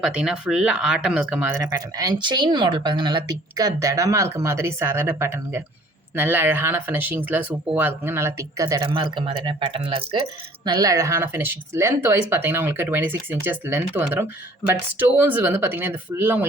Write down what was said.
பார்த்தீங்கன்னா ஃபுல்லாக ஆட்டம் இருக்க மாதிரி pattern. And chain model பாருங்கள், நல்லா திக்காக தடமாக இருக்க மாதிரி சரடு பேட்டர்னுங்க. நல்ல அழகான ஃபினிஷிங்ஸில் சூப்பராக இருக்குங்க. நல்லா திக்காக தடமாக இருக்க மாதிரியான பேட்டர்னில் இருக்குது. நல்ல அழகான finishings. Length wise பார்த்தீங்கன்னா உங்களுக்கு 26 இன்ச்சஸ் லென்த் வந்துடும். பட் ஸ்டோன்ஸ் வந்து பார்த்தீங்கன்னா இது ஃபுல்லாக உங்களுக்கு.